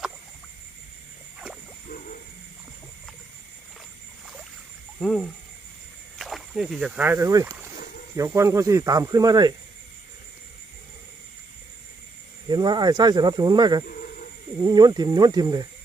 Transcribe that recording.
นี่ที่จะขายเลยเว้ย เดี๋ยวก่อนก็สิตามขึ้นมาได้ เห็นว่าไอ้ไส้สนับสนุนมากอะ โยนถิ่มโยนถิ่มเลย